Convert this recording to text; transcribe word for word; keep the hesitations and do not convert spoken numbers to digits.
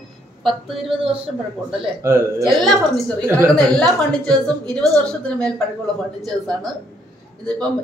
പത്ത് ഇരുപത് വർഷം പഴക്കമുണ്ടല്ലേ? എല്ലാ ഫർണിച്ചറും, ഈ കിടക്കുന്ന എല്ലാ ഫർണിച്ചേഴ്സും ഇരുപത് വർഷത്തിന് മേൽ പഴക്കമുള്ള ഫർണിച്ചേഴ്സാണ്. ഇതിപ്പം.